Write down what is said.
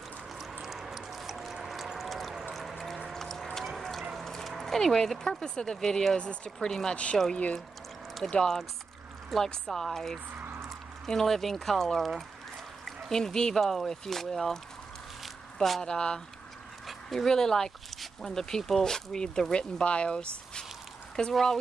Anyway, the purpose of the videos is to pretty much show you the dog's like size, in living color, in vivo, if you will. But we really like when the people read the written bios, because we're always